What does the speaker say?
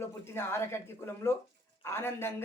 పుట్టిన ఆరెకటిక కులంలో ఆనందంగా.